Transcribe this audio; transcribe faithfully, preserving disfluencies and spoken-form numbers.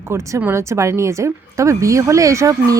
করছে, মনে হচ্ছে বাড়ি নিয়ে যাই। তবে বিয়ে হলে এসব নিয়ে।